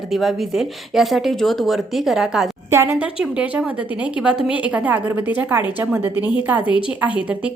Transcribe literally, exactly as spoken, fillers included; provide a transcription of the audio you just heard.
दिवा विझेल यासाठी ज्योत वरती करा काज. त्यानंतर चिमट्याच्या मदतीने किंवा तुम्ही एखाद्या अगरबत्तीच्या काडीच्या मदतीने ही काजळी जी आहे तर ती.